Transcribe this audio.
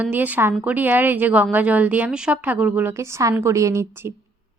দিয়ে স্নান করি, আর এই যে গঙ্গা জল দিয়ে আমি সব ঠাকুরগুলোকে স্নান করিয়ে নিচ্ছি।